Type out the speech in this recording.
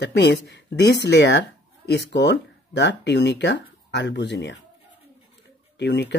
That means this layer is called the tunica albuginea. Tunica